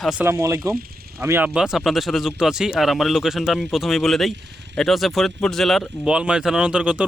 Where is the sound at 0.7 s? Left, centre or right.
Right.